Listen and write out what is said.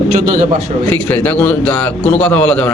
14,500 fixed price না, কোনো কথা বলা যাবে না।